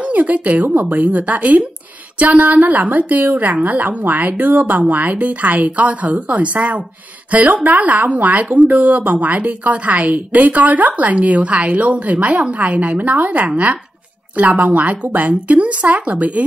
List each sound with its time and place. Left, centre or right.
0.0 s speech: right